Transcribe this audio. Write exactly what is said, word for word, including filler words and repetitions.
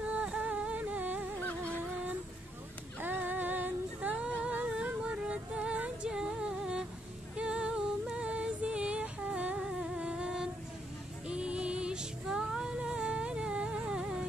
الأنام، أنت المرتجى يوم زحام، اشفع لنا.